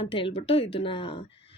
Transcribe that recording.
ಅಂತ ಹೇಳ್ಬಿಟ್ಟು ಇದನ್ನು.